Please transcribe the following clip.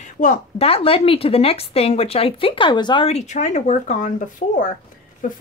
Well, that led me to the next thing, which I think I was already trying to work on before.